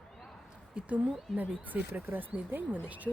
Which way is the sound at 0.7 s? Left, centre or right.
Centre.